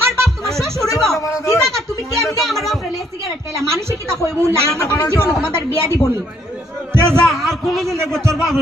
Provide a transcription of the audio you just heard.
বাপ তোমার শ্বশুর হইব। কি জায়গা তুমি কেমনে আমার বাপরে লইয়া সিগারেট খাইলা? মানুষে কিতা কইব না, আমার বাপের জীবনে তোমাদের বিয়া দিবনি। তে যা, আর কোনোদিন দেখবো তোর বাপ।